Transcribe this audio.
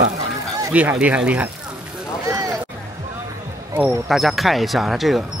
厉害厉害厉害！哦，大家看一下，它这个。